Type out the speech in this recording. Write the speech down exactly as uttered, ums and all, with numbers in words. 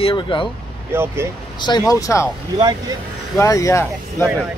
Year ago. Yeah, okay. Same hotel. You like it? Right, yeah. Yes, lovely. Nice.